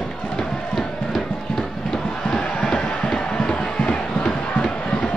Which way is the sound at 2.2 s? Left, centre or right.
Left.